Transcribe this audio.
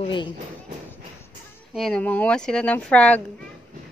Ayan, manguha sila ng frog.